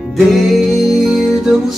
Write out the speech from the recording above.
They don't.